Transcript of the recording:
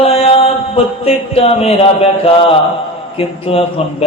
প্রত্যেকটা মেয়েরা বেকা, কিন্তু এখন।